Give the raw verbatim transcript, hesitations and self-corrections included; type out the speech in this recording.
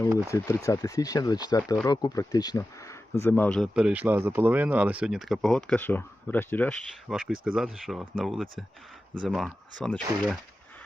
На вулиці тридцяте січня двадцять четвертого року, практично зима вже перейшла за половину, але сьогодні така погодка, що врешті-решт важко й сказати, що на вулиці зима. Сонечко вже.